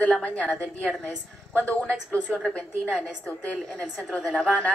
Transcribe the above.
De la mañana del viernes, cuando una explosión repentina en este hotel en el centro de La Habana.